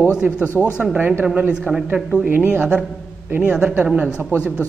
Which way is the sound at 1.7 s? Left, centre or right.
Right.